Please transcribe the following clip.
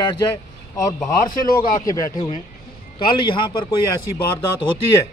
बैठ जाए और बाहर से लोग आके बैठे हुए हैं। कल यहाँ पर कोई ऐसी वारदात होती है।